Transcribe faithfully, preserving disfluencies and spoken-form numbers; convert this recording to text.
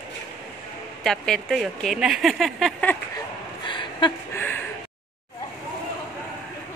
จะเป็นตัวอยู่เกณฑ์นะ.